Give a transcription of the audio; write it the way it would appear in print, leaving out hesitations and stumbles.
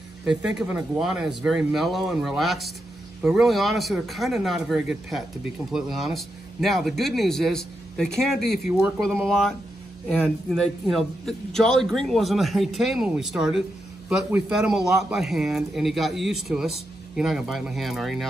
They think of an iguana as very mellow and relaxed, but really honestly, they're kind of not a very good pet, to be completely honest. Now, the good news is they can be if you work with them a lot. And they, you know, Jolly Green wasn't very tame when we started, but we fed him a lot by hand and he got used to us. You're not gonna bite my hand, are you now?